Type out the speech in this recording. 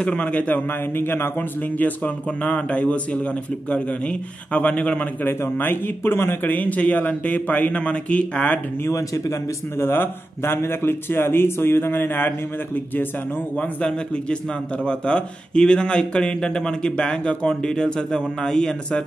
ఇక్కడ మనకైతే ఉన్నాయి. అండ్ ఇంకా అకౌంట్స్ లింక్ చేసుకోవాలనుకున్నా అంటే IOCL కానీ ఫ్లిప్కార్ట్ కానీ అవన్నీ కూడా మనకి ఇక్కడైతే ఉన్నాయి. ఇప్పుడు మనం ఇక్కడ ఏం చేయాలంటే పైన మనకి యాడ్ న్యూ అని చెప్పి కనిపిస్తుంది కదా, దాని మీద క్లిక్ చేయాలి. సో ఈ విధంగా నేను యాడ్ న్యూ మీద క్లిక్ చేశాను. వన్స్ దాని మీద క్లిక్ చేసిన దాని తర్వాత ఈ విధంగా ఇక్కడ ఏంటంటే మనకి bank account details అయితే ఉన్నాయి. అండ్